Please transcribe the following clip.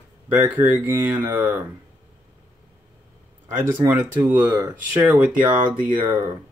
Back here again. I just wanted to share with y'all the